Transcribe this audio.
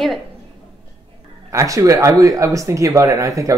Actually, I was thinking about it, and I think I